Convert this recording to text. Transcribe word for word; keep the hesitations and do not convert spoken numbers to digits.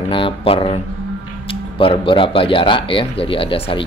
per per berapa jarak ya. Jadi ada sari.